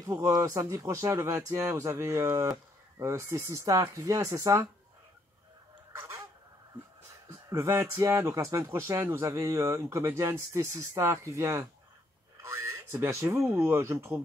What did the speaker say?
Pour samedi prochain, le 21, vous avez Stacy Star qui vient, c'est ça? Le 21, donc la semaine prochaine, vous avez une comédienne, Stacy Star, qui vient. Oui. C'est bien chez vous ou je me trompe?